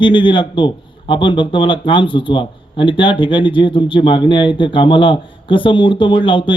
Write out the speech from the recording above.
निधी लागतो, आपण फक्त मला काम सुचवा आणि त्या ठिकाणी जे तुमची मागणी आहे ते कामाला कसं मुहूर्तमेढ लावता.